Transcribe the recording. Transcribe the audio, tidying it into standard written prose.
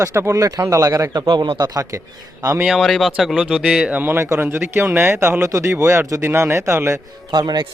বাতাসটা পড়লে ঠান্ডা লাগার একটা প্রবণতা থাকে। আমি আমার এই বাচ্চাগুলো যদি মনে করেন যদি কেউ নেয় তাহলে তো দিবই, আর যদি না নেয় তাহলে ফার্মের।